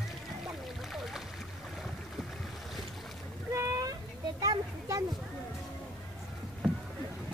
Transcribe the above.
¿Qué? Te estamos escuchando.